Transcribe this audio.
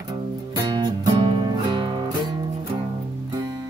(no speech)